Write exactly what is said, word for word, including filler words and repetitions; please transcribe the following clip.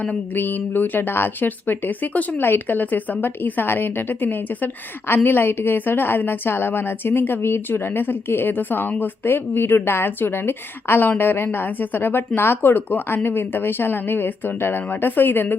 మనం green, blue ఇట్లా dark shades పెట్టేసి కొంచెం లైట్ కలర్స్ వేస్తాం. బట్ ఈసారి ఏంటంటే తిను ఏం చేస్తాడు, అన్నీ లైట్గా వేసాడు. అది నాకు చాలా బాగా నచ్చింది. ఇంకా వీడు చూడండి, అసలుకి ఏదో సాంగ్ వస్తే వీడు డాన్స్ చూడండి, అలా ఉండే ఎవరైనా డాన్స్ చేస్తారా? బట్ నా కొడుకు అన్ని వింత వేషాలు అన్నీ వేస్తూ ఉంటాడు అనమాట. సో ఇది ఎందుకు.